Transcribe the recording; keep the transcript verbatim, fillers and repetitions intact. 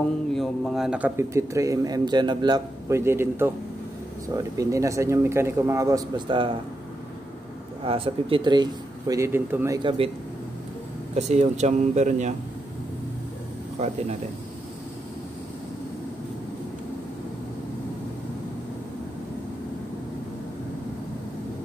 Yung mga naka fifty-three millimeter dyan na block, pwede din to. So depende na sa inyong mekaniko mga boss, basta uh, sa fifty-three pwede din to maikabit kasi yung chamber niya, katin natin.